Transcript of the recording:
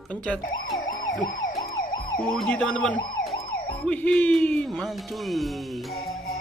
Pencet. Duh, bunyi teman-teman. Wih, mantul.